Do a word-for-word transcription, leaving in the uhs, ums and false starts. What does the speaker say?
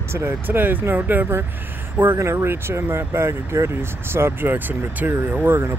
Today. Today's no different. We're gonna reach in that bag of goodies, subjects, and material. We're gonna